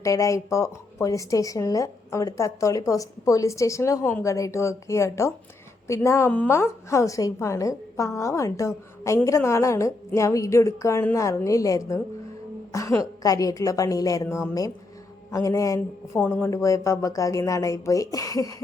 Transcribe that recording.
റിട്ടയർഡായിപ്പോൾ police സ്റ്റേഷനിൽ, അവിടുത്തെ Atholi police സ്റ്റേഷനിൽ ഹോം ഗാർഡായിട്ട് വർക്ക് ചെയ്യുക കേട്ടോ. പിന്നെ അമ്മ ഹൗസ് വൈഫാണ്. പാവാണ് കേട്ടോ, ഭയങ്കര നാണാണ്. ഞാൻ വീഡിയോ എടുക്കുകയാണെന്ന് അറിഞ്ഞില്ലായിരുന്നു. കാര്യമായിട്ടുള്ള പണിയിലായിരുന്നു അമ്മയും. അങ്ങനെ ഞാൻ ഫോണും കൊണ്ട് പോയപ്പോൾ അമ്മക്കാകെ നാണായിപ്പോയി.